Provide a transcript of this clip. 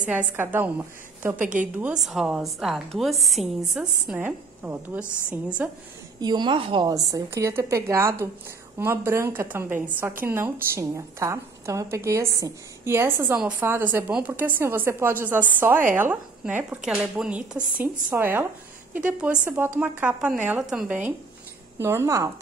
Reais cada uma. Então, eu peguei duas rosas, duas cinzas, né? Ó, duas cinzas e uma rosa. Eu queria ter pegado uma branca também, só que não tinha, tá? Então, eu peguei assim. E essas almofadas é bom porque, assim, você pode usar só ela, né? Porque ela é bonita, assim, só ela. E depois você bota uma capa nela também, normal.